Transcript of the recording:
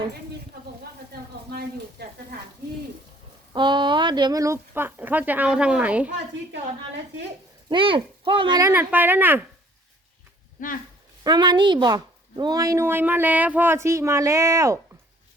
แอดมินเขาบอกว่าเขาจะออกมาอยู่จัดสถานที่ อ๋อ เดี๋ยวไม่รู้ปะเขาจะเอาทางไหน พ่อชี้จอดเอาแล้วชี้ นี่พ่อมาแล้วน่ะไปแล้วน่ะ น่ะ เอามานี่บอกหน่วยหน่วยมาแล้ว พ่อชี้มาแล้ว